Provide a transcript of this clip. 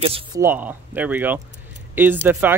Flaw, there we go, is the fact